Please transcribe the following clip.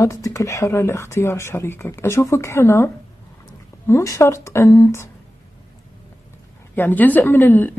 إرادتك الحرة لاختيار شريكك. أشوفك هنا مو شرط أنت، يعني جزء من.